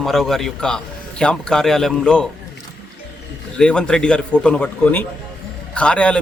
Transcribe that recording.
రామారావు గారి యొక్క క్యాంప్ కార్యాలయంలో రేవంత్ రెడ్డి గారి ఫోటోను పట్టుకొని కార్యాలయం.